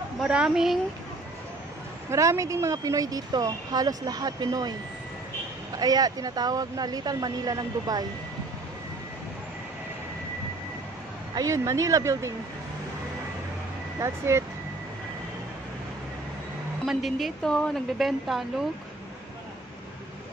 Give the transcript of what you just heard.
Marami ding mga Pinoy dito. Halos lahat Pinoy. Kaya tinatawag na Little Manila ng Dubai. Ayun, Manila Building. That's it. Man din dito, nagbebenta. Look.